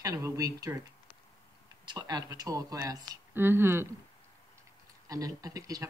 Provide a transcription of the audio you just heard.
Kind of a weak drink out of a tall glass. Mm-hmm. And then I think you'd have.